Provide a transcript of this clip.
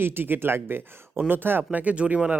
ই-টিকিট লাগবে, অন্যথায় আপনাকে জরিমানা।